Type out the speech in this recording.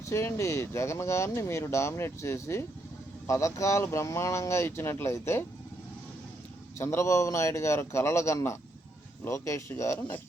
చేయండి. జగన్ గారిని మీరు డామినేట్ చేసి పథకాలు బ్రహ్మాండంగా ఇచ్చినట్లయితే చంద్రబాబు నాయుడు గారు కలల కన్నా లోకేష్ గారు నెక్స్ట్.